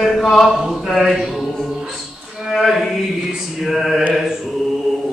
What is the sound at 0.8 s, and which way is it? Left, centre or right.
Music, centre.